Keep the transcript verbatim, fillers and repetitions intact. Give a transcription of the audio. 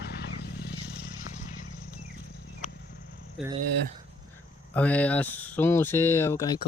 એ હવે આ શું છે હવે કાંઈ.